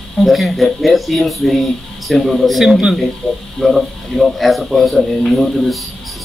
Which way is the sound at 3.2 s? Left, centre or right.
Left.